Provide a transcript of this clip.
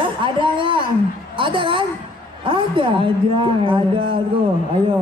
Ada nggak? Ada kan? Ada. Ada tuh. Ayo.